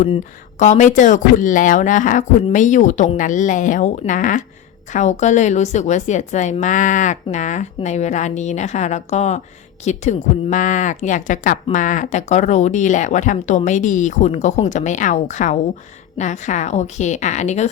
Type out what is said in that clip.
ก็ไม่เจอคุณแล้วนะคะ คุณไม่อยู่ตรงนั้นแล้วนะ เขาก็เลยรู้สึกว่าเสียใจมากนะ ในเวลานี้นะคะ แล้วก็คิดถึงคุณมาก อยากจะกลับมา แต่ก็รู้ดีแหละว่าทำตัวไม่ดี คุณก็คงจะไม่เอาเขานะคะ โอเค อ่ะ อันนี้ก็